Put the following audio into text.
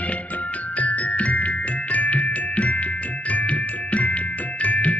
(no speech)